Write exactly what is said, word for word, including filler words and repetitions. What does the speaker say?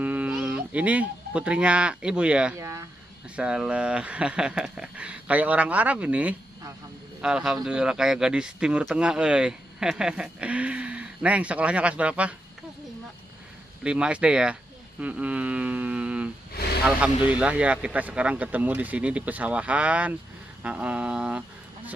Hmm, ini putrinya ibu ya? Iya. Masalah. Kayak orang Arab ini. Alhamdulillah. Alhamdulillah kayak gadis Timur Tengah, euy. Neng, sekolahnya kelas berapa? Kelas lima. lima S D ya? Iya. Mm-mm. Alhamdulillah ya, kita sekarang ketemu di sini di pesawahan. Uh,